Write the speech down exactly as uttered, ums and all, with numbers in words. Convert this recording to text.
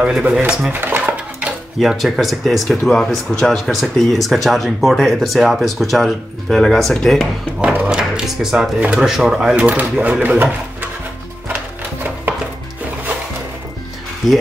Available है इसमें, ये आप चेक कर सकते हैं। इसके थ्रू आप इसको चार्ज कर सकते हैं। ये इसका चार्जिंग पोर्ट है, इधर से आप इसको चार्ज पे लगा सकते हैं। और इसके साथ एक ब्रश और ऑयल बोतल भी अवेलेबल है। ये।